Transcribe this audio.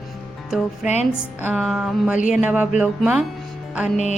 તો ફ્રેન્ડ્સ, મળીએ નવા બ્લોગમાં અને.